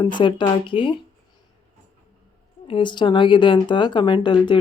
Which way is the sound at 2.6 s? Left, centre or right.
Left.